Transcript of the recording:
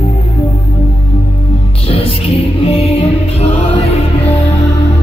Just keep me employed now.